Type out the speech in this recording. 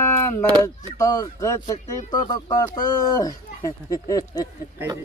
Nws tsis tau kwv tsis qib tuaj rau koj xwb.